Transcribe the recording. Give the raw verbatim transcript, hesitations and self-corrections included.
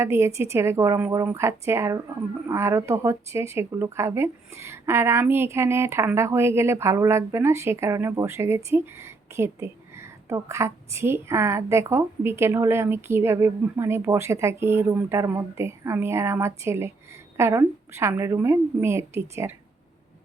দিয়েছি, ছেলে গরম গরম খাচ্ছে, আর আরও তো হচ্ছে, সেগুলো খাবে। আর আমি এখানে ঠান্ডা হয়ে গেলে ভালো লাগবে না, সে কারণে বসে গেছি খেতে। তো খাচ্ছি। আর দেখো বিকেল হলে আমি কিভাবে মানে বসে থাকি এই রুমটার মধ্যে, আমি আর আমার ছেলে, কারণ সামনের রুমে মেয়ের টিচার।